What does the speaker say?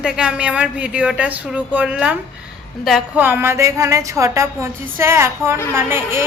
থেকে আমি আমার ভিডিওটা শুরু করলাম। দেখো আমাদের এখানে 6:25-এ এখন, মানে এই।